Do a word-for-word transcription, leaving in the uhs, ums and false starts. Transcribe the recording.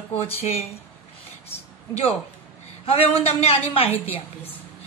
છે. જો, હવે હું તમને આની માહિતી આપીશ.